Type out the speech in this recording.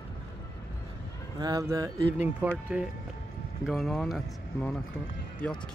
We have the evening party going on at Monaco Yacht.